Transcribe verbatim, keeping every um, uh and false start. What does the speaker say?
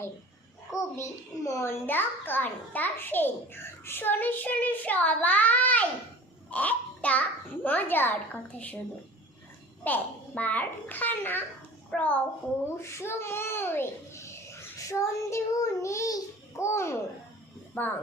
কবি মন্দাক্রান্তা সেন। শোনো শোনো সবাই, একটা মজার কথা শোনো। পেপারখানা রহস্যময়, সন্দেহ নেই কোনো।